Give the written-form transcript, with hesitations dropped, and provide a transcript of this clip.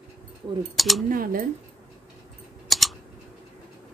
ஒரு பெண்ணால்.